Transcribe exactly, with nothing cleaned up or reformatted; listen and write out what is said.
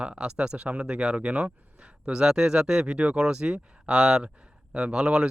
আস্তে আস্তে সামনের দিকে আরও গেন। তো যাতে যাতে ভিডিও করছি আর ভালো ভালো।